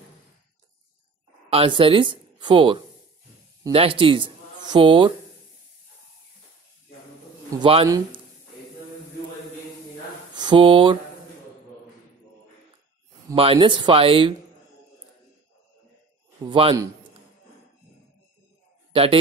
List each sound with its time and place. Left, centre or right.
1.5 s speech: right
7.5 s speech: right
10.3 s speech: centre
13.3 s speech: right
16.4 s speech: right
18.9 s speech: right